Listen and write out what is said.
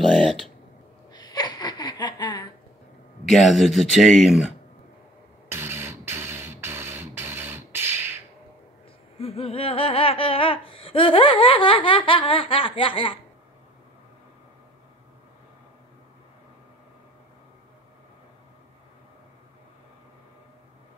That. Gather the team.